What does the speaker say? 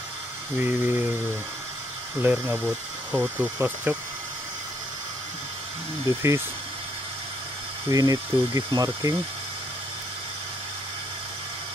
We will learn about how to fast choke the fish. We need to give marking.